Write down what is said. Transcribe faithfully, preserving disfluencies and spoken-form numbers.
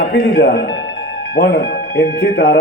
આપી દીધા, પણ એનાથી તારા.